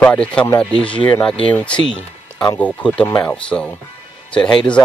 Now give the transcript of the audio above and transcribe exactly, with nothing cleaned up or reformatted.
Projects coming out this year, and I guarantee I'm gonna put them out. So, to the haters out.